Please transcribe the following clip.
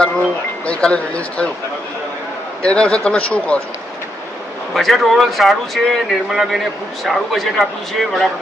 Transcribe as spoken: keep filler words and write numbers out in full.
નું ગઈકાલે રિલીઝ થયું, એના વિશે તમે શું કહો છો? બજેટ ઓવરઓલ સારું છે. નિર્મલાબેને ખૂબ સારું બજેટ આપ્યું છે. વડાપ્રધાન.